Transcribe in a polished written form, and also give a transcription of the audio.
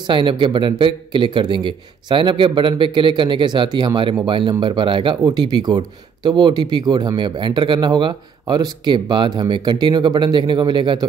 Sign up के button पर click कर देंगे। साइन अप के बटन पर क्लिक करने के साथ ही हमारे मोबाइल नंबर पर आएगा OTP code. तो वो OTP code हमें अब एंटर करना होगा और उसके बाद हमें कंटिन्यू का बटन देखने को मिलेगा। तो